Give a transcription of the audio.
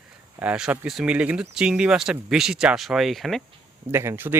সব কিছু মিলিয়ে কিন্তু চিংড়ি মাছটা বেশি চাষ হয় এখানে। দেখেন শুধু।